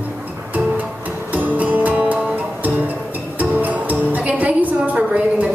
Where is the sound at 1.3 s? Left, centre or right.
Right.